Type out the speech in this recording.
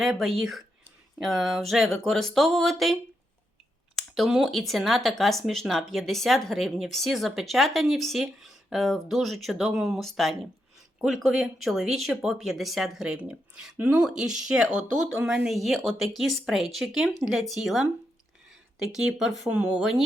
Треба їх вже використовувати, тому і ціна така смішна – 50 гривень. Всі запечатані, всі в дуже чудовому стані. Кулькові чоловічі по 50 гривень. Ну і ще отут у мене є отакі спрейчики для тіла, такі парфумовані.